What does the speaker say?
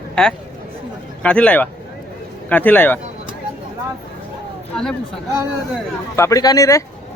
હે, કાંથી લાવ્યા? કાંથી લાવ્યા? પાપડી કાની રે?